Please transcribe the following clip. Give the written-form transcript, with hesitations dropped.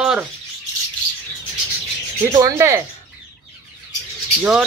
यार ये तो अंडे है यार।